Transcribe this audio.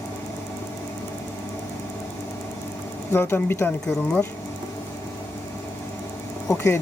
Zaten bir tane körüm var. Okey.